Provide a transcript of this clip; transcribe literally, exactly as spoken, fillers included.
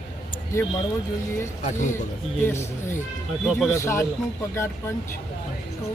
જે મળવો જોઈએ એ- એ- એ. બીજું સાતમું પગાર પંચ તો.